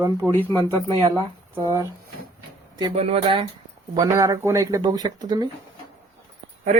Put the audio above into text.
पुरणपोळीच म्हणतात ना याला, तर ते बनवत आहे. बनवणारा कोण आहे इकडे बघू शकता तुम्ही. अरे.